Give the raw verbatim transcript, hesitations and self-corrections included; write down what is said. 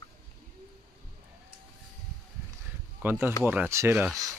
Cuántas borracheras.